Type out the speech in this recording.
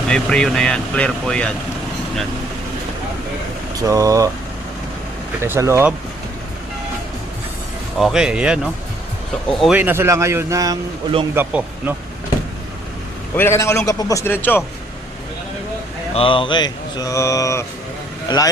May preo na yan. Clear po yan. Yan. So, kita sa loob. Okay, ayan, no. So, uuwi na sila ngayon ng Olongapo, no? Uwi na ka ng Olongapo, boss, diretso. Okay. So, alayo.